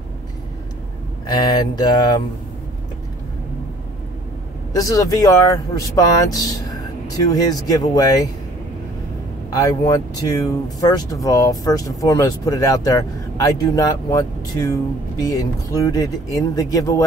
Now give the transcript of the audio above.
And this is a VR response to his giveaway. I want to, first and foremost, put it out there. I do not want to be included in the giveaway.